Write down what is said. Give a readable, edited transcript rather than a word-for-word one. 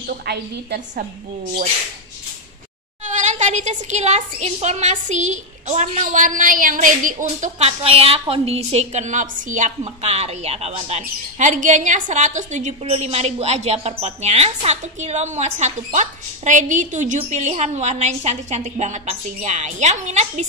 Untuk ID tersebut. Kawanan, tadi itu sekilas informasi warna-warna yang ready untuk Cattleya kondisi kenop siap mekar ya kawan. Harganya 175.000 aja per potnya, 1 kilo muat 1 pot, ready 7 pilihan warna yang cantik-cantik banget pastinya. Yang minat bisa